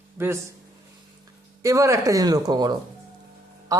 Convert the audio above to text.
বেশ, এবার একটা জিনিস লক্ষ্য করো।